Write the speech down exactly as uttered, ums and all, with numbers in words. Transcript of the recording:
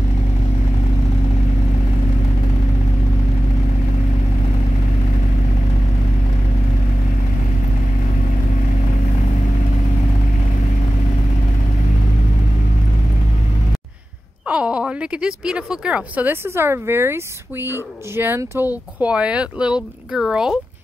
Oh, look at this beautiful girl. So this is our very sweet, gentle, quiet little girl.